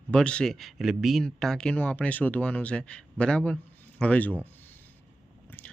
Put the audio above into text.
ભરશે. એટલે બી ટાંકીનું આપણે શોધવાનું છે, બરાબર? હવે જુઓ.